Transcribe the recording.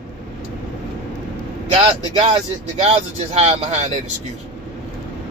The guys are just hiding behind that excuse.